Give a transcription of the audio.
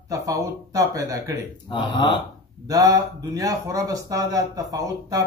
تفاوت تا پیدا کړي. دا دنیا خو رب ستا ده، تفاوت تا.